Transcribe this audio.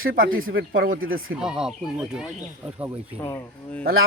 Participate পরবর্তীতে ছিল। হ্যাঁ, পূর্ব সবাই ছিল। তাহলে।